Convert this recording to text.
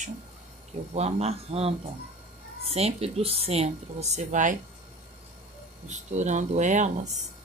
Que eu vou amarrando, ó. Sempre do centro, você vai costurando elas.